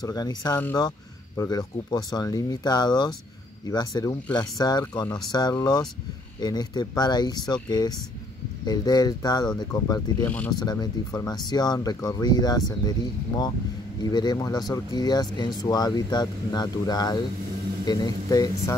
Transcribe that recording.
Organizando, porque los cupos son limitados y va a ser un placer conocerlos en este paraíso que es el Delta, donde compartiremos no solamente información, recorridas, senderismo y veremos las orquídeas en su hábitat natural en este